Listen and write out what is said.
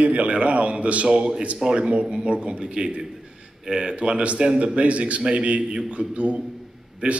Around, so it's probably more complicated. To understand the basics, maybe you could do this.